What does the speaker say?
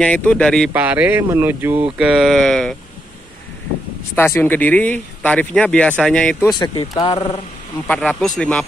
Itu dari Pare menuju ke Stasiun Kediri, tarifnya biasanya itu sekitar 450.